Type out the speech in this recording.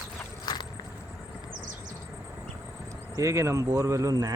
ಹೇಗೆ ನಮ್ಮ ಬೋರ್ವೆಲ್ಲು.